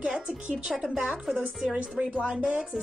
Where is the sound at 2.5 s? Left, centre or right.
Right.